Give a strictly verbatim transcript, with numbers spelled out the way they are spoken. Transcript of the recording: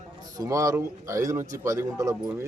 సుమారు ఐదు నుంచి పది గుంటల భూమి.